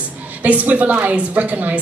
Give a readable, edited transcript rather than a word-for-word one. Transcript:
They swivel eyes, recognize.